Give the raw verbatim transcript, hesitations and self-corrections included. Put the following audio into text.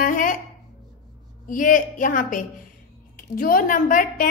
है ये यहाँ पे जो नंबर टेन।